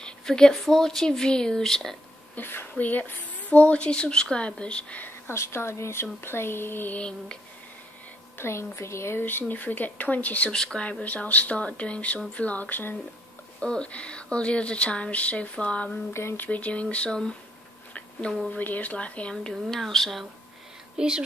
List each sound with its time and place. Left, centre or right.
0.0 s speech: centre
2.3 s a woman's voice: left; by 5.0 s centre
5.0 s speech: left
7.0 s speech: centre
8.4 s speech: left
9.2 s speech: left
10.5 s speech: centre
10.9 s speech: left
13.6 s speech: centre
16.1 s speech: left
16.4 s speech: left
18.5 s speech: left
19.3 s speech: centre
21.0 s speech: centre